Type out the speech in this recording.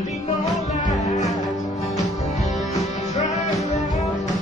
Believe no lies. Try it out.